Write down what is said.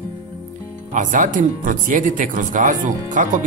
A zatim procijedite kroz gazu kako bi